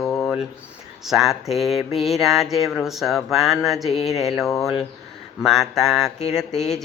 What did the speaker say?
લોલ. સાથે બિરાજે વૃષભાનજી રે લોલ. માતા કીર્તિ.